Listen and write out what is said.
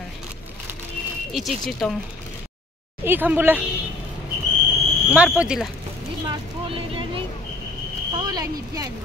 ཨི་ཅིག་ཅིག་གཏོང་། ཨི་ཁམ་བུ་ལ། དམར་པོ་འདི་ལ། འདི་དམར་པོ་ལེ་རེ་ནི། པའོ་ལ་200 ཡིན།